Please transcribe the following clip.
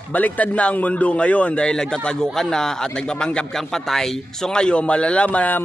Baliktad na ang mundo ngayon dahil nagtatago ka na at nagpapanggap kang patay. So ngayon, malalaman.